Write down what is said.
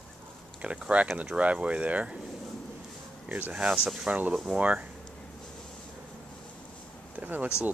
Got a crack in the driveway there. Here's the house up front a little bit more. Definitely looks a little